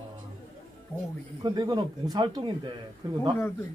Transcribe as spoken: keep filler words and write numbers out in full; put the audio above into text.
보험이. 근데 이거는 봉사활동인데, 그리고 나, 봉사활동.